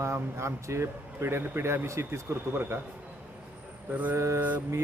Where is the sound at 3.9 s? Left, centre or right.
Right.